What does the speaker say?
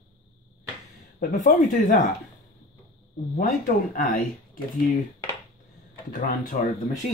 But before we do that, why don't I give you the grand tour of the machine?